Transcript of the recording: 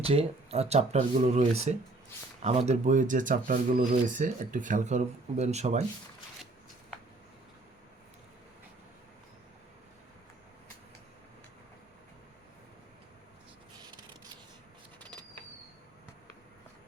যে চ্যাপ্টারগুলো রয়েছে, আমাদের বইয়ে যে চ্যাপ্টারগুলো রয়েছে একটু খেয়াল করবেন সবাই।